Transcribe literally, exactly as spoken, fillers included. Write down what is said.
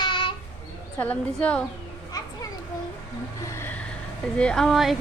সালাম দিছো? যে আমার।